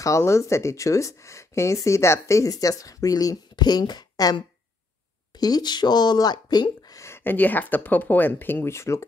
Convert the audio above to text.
colors that they choose. Can you see that this is just really pink and peach or light pink? And you have the purple and pink, which look